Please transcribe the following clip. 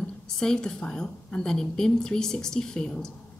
Save the file and then in BIM 360 Field,